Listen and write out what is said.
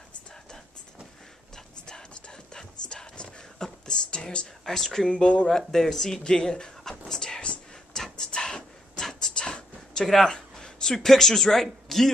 Up the stairs, ice cream bowl right there. See, yeah, up the stairs. Ta ta ta ta ta ta. Check it out. Sweet pictures, right? Yeah.